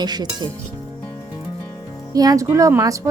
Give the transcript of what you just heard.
এসেছে। পেঁয়াজগুলো মাঝ।